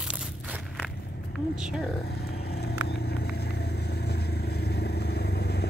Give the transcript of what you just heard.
Not sure.